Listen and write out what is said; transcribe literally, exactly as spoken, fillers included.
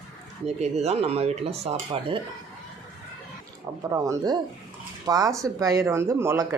இன்றைக்கி இதுதான் நம்ம வீட்டில் சாப்பாடு. அப்புறம் வந்து பாசி பயிர் வந்து முளை.